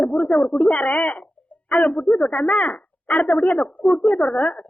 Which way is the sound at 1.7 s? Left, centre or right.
Left.